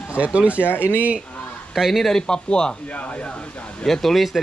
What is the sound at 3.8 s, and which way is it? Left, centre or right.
Speech, centre.